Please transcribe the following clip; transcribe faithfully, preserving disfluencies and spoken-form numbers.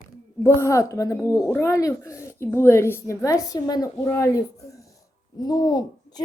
Багато в мене було Уралів, і були різні версії в мене Уралів. Ну,